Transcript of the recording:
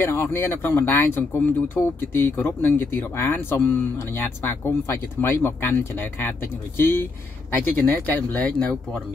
ទាំងអស់គ្នានៅក្នុងបណ្ដាញសង្គម YouTube ជាទីគោរពនិងជាទីរាប់អានសូមអនុញ្ញាតស្វាគមន៍សាជាថ្មីមកកាន់ Channel Car Technology ដែលជា Channel ចែករំលែកនៅព័ត៌មាន។